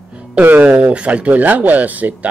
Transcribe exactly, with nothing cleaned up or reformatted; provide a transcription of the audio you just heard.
O faltó el agua, se